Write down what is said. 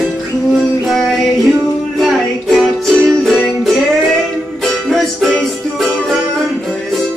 Cool by you like a children game. No space to run, no.